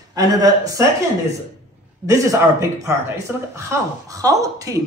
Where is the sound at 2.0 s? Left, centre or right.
Centre.